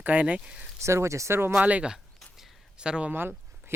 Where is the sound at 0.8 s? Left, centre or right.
Right.